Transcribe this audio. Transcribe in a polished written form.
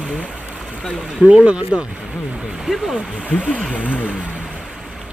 굴러 올라간다. 대박. 불빛이 좋은 거지.